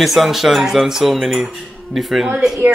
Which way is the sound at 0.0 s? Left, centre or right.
Centre.